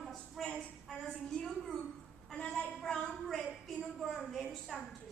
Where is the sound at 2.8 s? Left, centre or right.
Centre.